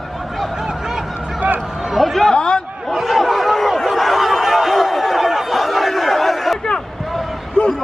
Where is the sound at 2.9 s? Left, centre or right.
Centre.